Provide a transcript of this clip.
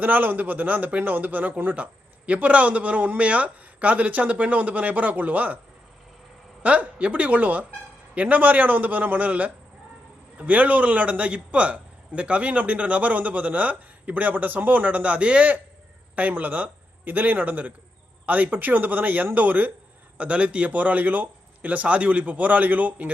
அதனால வந்து பார்த்தீங்கன்னா அந்த பெண்ணை வந்து பார்த்தீங்கன்னா கொன்னுட்டான். எப்படா வந்து பார்த்தீங்கன்னா உண்மையா காதலிச்சு அந்த பெண்ணை வந்து பார்த்தீங்கன்னா எப்படா கொல்லுவான்? எப்படி கொல்லுவான்? என்ன மாதிரியான வந்து பார்த்தீங்கன்னா மனநிலை? வேலூரில் நடந்த இப்ப இந்த கவின் அப்படின்ற நபர் வந்து பார்த்தீங்கன்னா இப்படியாப்பட்ட சம்பவம் நடந்த அதே டைம்ல தான் இதுலேயும் நடந்திருக்கு. அதை பற்றி வந்து பார்த்தீங்கன்னா எந்த ஒரு தலித்திய போராளிகளோ இல்லை சாதி ஒழிப்பு போராளிகளோ இங்க